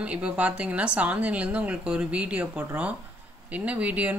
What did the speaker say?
இப்போ பார்த்தீங்கன்னா சாந்தினிலேருந்து உங்களுக்கு ஒரு வீடியோ போடுறோம். என்ன வீடியோன்னு